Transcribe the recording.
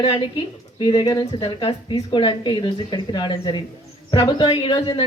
మీ దగ్గర నుంచి దరఖాస్తు తీసుకోవడానికి ఈ రోజు ఇక్కడికి రావడం జరిగింది. ప్రభుత్వం ఈ రోజు.